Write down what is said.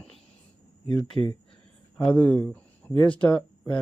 இருக்குது. அது வேஸ்ட்டாக.